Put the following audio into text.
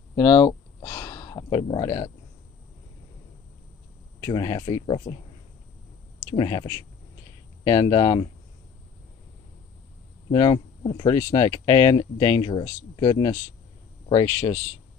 You know, I put him right at 2.5 feet, roughly. 2.5-ish. And, you know, what a pretty snake. And dangerous. Goodness gracious.